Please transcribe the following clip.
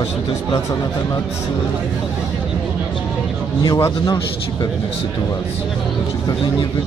Właśnie to jest praca na temat nieładności pewnych sytuacji, czyli pewnej